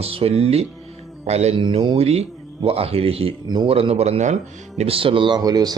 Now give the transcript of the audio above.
സ്വല്ലി അലന്നൂരി വ അഹ്ലിഹി. നൂർ എന്ന് പറഞ്ഞാൽ നബി സല്ലല്ലാഹു അലൈഹി.